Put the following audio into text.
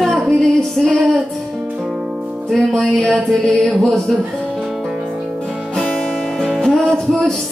Или свет, ты мой яд или воздух. Отпусти.